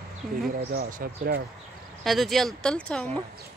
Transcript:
كيدير هذا 10 دراهم. هادو ديال الظل تا هما.